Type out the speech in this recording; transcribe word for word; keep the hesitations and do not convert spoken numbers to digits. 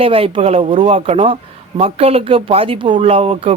வாய்ப்புகளை உருவாக்கணும். மக்களுக்கு பாதிப்பு உள்ளாக்க.